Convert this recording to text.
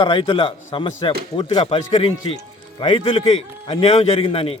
రైతుల సమస్య పూర్తిగా పరిష్కరించి రైతులకి అన్యాయం జరిగిందని.